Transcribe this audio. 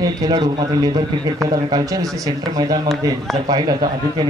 खेळाडू मात्र leather cricket खेळतात. आणि कालच्या दिवशी सेंटर मैदानामध्ये जर पाहिलं तर आदित्य.